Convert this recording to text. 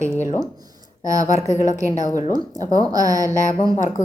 ചെയ്യുള്ളൂ, വർക്കുകളൊക്കെ ഉണ്ടാവുകയുള്ളൂ. അപ്പോൾ ലാബും വർക്കുകളും.